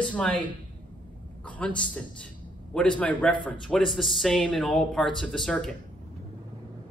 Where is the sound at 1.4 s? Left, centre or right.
Centre.